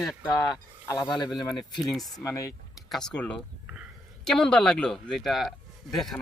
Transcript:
একটা আলাদা লেভেলে মানে ফিলিংস মানে কাজ করলো, কেমন বা লাগলো যে এটা দেখানো।